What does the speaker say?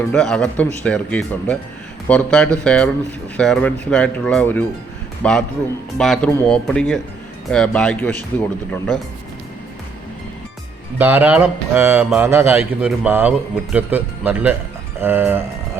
ഉണ്ട്. അകത്തും stair case ഉണ്ട്. പുറത്തായിട്ട് സെർവൻസിനായിട്ടുള്ള ഒരു bathroom opening back വശത്ത് കൊടുത്തിട്ടുണ്ട്. ധാരാളം മാങ്ങ കായ്ക്കുന്ന ഒരു മാവ് മുറ്റത്ത് നല്ല.